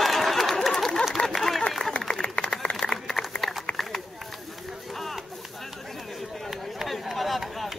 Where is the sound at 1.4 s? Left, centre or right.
Centre.